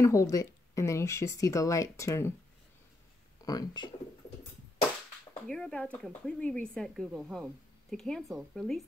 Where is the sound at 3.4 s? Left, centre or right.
Centre.